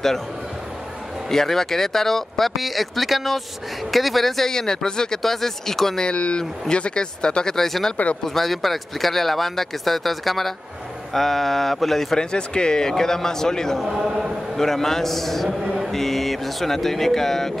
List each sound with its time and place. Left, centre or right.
1.3 s a man's voice: centre
6.0 s speech: left
7.5 s a man's voice: centre
12.2 s a man's voice: left
13.8 s a man's voice: centre
14.6 s a man's voice: centre
15.6 s mantra: centre
15.9 s a man's voice: centre